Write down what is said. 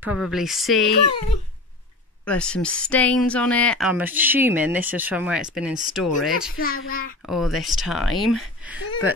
Probably see there's some stains on it. I'm assuming this is from where it's been in storage all this time. But